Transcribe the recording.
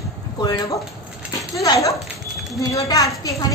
করে নেবো। তো যাই হোক, ভিডিওটা আজকে এখানে।